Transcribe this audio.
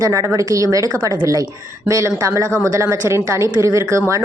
நடவடிக்கையும் எடுக்கப்படவில்லை. மேலும் தமிழக முதலமைச்சரின் தனிப்பிரிவிற்கு மனு